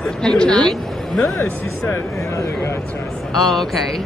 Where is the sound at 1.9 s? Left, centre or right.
Left.